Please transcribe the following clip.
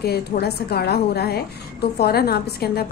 कि थोड़ा सा गाढ़ा हो रहा है तो फ़ौरन आप इसके अंदर।